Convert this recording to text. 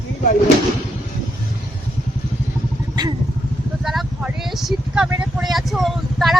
তো যারা ঘরে শীতকা মেরে পড়ে আছো তারা।